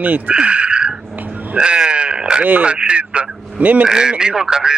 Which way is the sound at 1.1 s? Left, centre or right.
Right.